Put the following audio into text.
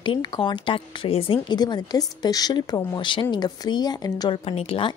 Contact tracing. இது வந்துட்டு special promotion. நீங்கள் ஃப்ரீயாக என்ரோல் பண்ணிக்கலாம்.